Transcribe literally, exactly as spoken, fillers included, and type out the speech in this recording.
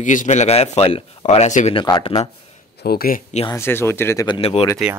क्योंकि इसमें लगा है फल और ऐसे भी न काटना। ओके, यहाँ से सोच रहे थे बंदे, बोल रहे थे यहाँ।